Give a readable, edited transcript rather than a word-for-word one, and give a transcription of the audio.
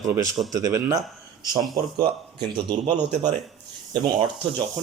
প্রবেশ করতে দেবেন না। সম্পর্ক কিন্তু দুর্বল হতে পারে এবং অর্থ যখন।